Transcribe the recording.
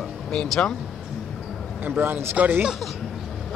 Me and Tom, and Brian and Scotty.